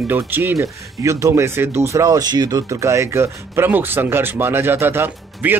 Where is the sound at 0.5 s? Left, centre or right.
Right.